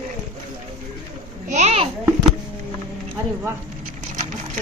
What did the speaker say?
अरे वा.